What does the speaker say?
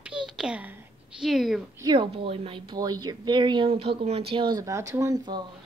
Pika! Here, boy, my boy, your very own Pokemon tale is about to unfold.